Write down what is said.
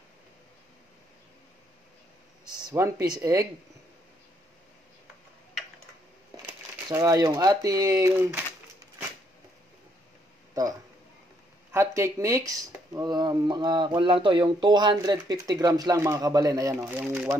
One piece egg. Saka yung ating ito, hot cake mix. Mga kwan lang to, yung 250 grams lang mga kabalen. Ayan o, yung 1